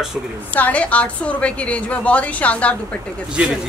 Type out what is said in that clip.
800 की रेंज। 850 रुपए की रेंज में बहुत ही शानदार दुपट्टे के। ये लीजिए।